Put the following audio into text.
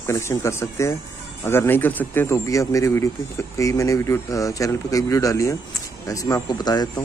Connection कर सकते हैं। अगर नहीं कर सकते हैं तो भी आप मेरे वीडियो पे कई मैंने वीडियो चैनल पे कई वीडियो डाली है, ऐसे मैं आपको बता देता हूँ।